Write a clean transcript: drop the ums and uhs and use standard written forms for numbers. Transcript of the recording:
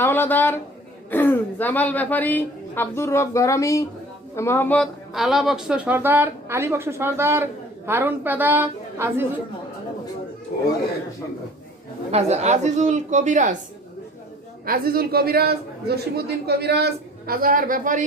Howlader, Jamal Bepari, Abdur Rab Gharami, Mohammad Ala box Sardar, Ali box Sardar, Harun পেদা, Azizul Kabiraj, Jasimuddin Kabiraj, Azhar Bepari.